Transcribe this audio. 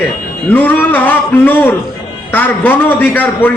নুরুল হক নূর তার গণ অধিকার।